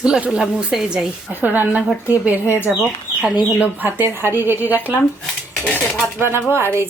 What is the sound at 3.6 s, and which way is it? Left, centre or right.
A woman's voice, right.